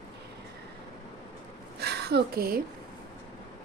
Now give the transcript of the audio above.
Okay.